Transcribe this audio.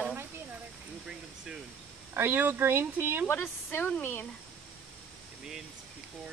We will bring them soon. Are you a green team? What does soon mean? It means before.